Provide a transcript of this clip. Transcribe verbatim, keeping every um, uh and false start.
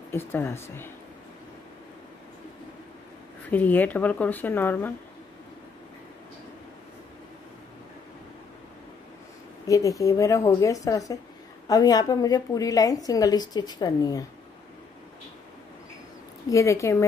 इस तरह से। फिर ये double crochet normal. ये देखिए मेरा हो गया इस तरह से। अब यहाँ पे मुझे पूरी line single stitch करनी है। ये देखिए मैं।